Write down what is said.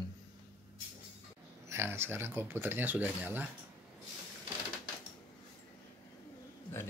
Nah, sekarang komputernya sudah nyala. Dan